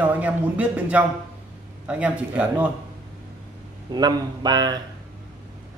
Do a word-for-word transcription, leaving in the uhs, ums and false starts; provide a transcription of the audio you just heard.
Anh em muốn biết bên trong anh em chỉ khiển thôi. Năm ba.